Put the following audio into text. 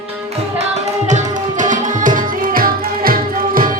Ram Jai Ram Jai Ram Shri Ram Jai Ram Jai.